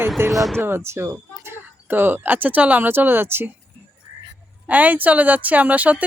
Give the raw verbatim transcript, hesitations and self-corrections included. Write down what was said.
এতেই লজ্জা পাচ্ছে ও। তো আচ্ছা চলো, আমরা চলে যাচ্ছি। এই চলে যাচ্ছি আমরা সত্যি।